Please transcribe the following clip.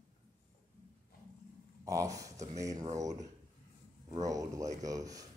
Off the main road like of